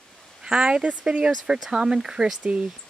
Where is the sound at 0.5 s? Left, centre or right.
Centre.